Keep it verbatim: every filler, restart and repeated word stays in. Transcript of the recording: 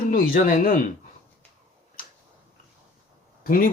운동 이전에는 독립.